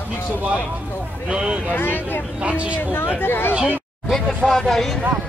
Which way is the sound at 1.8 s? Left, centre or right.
Left.